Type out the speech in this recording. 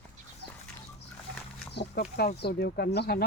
6 กับ 9 ตัวเดียวกันเนาะค่ะเนาะ